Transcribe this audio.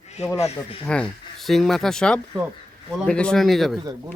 কেবল 8 দাঁত। হ্যাঁ, শিং মাথা সব সব দেখে শুনে নিয়ে যাবে। গরু।